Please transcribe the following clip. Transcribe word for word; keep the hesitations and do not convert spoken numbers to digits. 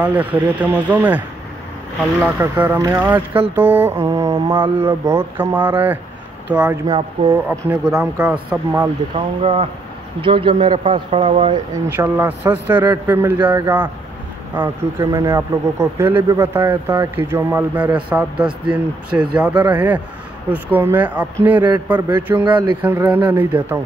खैरियत मज़ों में, अल्लाह का करम है। आजकल तो आ, माल बहुत कम आ रहा है, तो आज मैं आपको अपने गोदाम का सब माल दिखाऊंगा। जो जो मेरे पास पड़ा हुआ है इंशाल्लाह सस्ते रेट पे मिल जाएगा, आ, क्योंकि मैंने आप लोगों को पहले भी बताया था कि जो माल मेरे साथ दस दिन से ज़्यादा रहे उसको मैं अपने रेट पर बेचूंगा, लेकिन रहने नहीं देता हूँ।